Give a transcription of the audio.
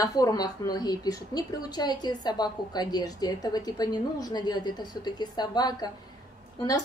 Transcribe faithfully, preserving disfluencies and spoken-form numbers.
На форумах многие пишут: не приучайте собаку к одежде, этого типа не нужно делать, это все-таки собака. У нас